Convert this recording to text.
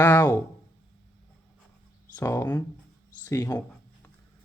9 2 4 6